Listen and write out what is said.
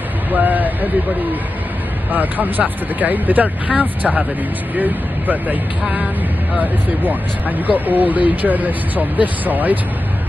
Where everybody comes after the game. They don't have to have an interview, but they can if they want. And you've got all the journalists on this side.